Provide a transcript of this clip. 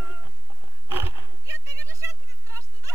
Нет, наверное, сейчас будет страшно, да?